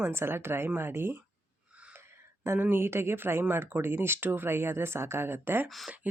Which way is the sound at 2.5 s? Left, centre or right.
Right.